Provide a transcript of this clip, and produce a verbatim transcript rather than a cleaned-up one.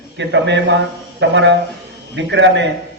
કે તમે એમાં તમારા દીકરાને.